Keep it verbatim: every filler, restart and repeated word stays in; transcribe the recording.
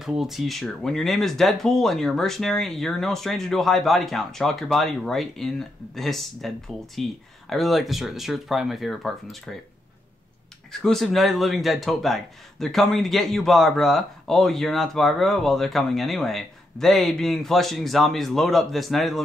Deadpool t-shirt. When your name is Deadpool and you're a mercenary, you're no stranger to a high body count. Chalk your body right in this Deadpool tee. I really like the shirt. The shirt's probably my favorite part from this crate. Exclusive Night of the Living Dead tote bag. They're coming to get you, Barbara. Oh, you're not Barbara? Well, they're coming anyway. They, being flesh-eating zombies, load up this Night of the